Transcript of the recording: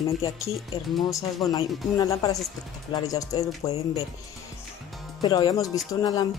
Aquí hermosas, bueno, hay unas lámparas espectaculares, ya ustedes lo pueden ver. Pero habíamos visto una